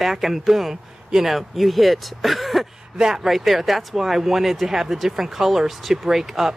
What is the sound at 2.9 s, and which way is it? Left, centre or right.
Speech, centre.